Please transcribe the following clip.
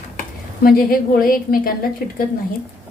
म्हणजे हे गोळे एकमेकांना चिटकत नाहीत.